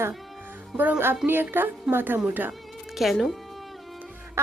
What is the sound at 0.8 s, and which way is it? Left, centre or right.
Speech, right.